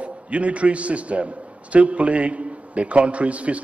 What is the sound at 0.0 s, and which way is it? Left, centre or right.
A man's voice, right.